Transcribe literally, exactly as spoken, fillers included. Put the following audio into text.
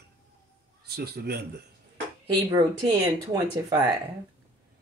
Sister Bender. Hebrew ten twenty-five.